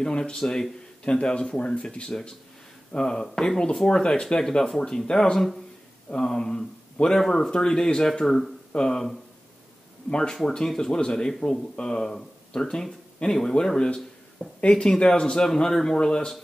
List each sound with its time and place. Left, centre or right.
0.0 s speech: centre